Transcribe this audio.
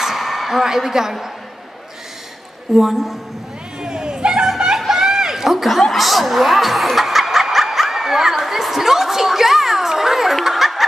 All right, here we go. One. Oh gosh. Oh, wow. Wow, this naughty girl.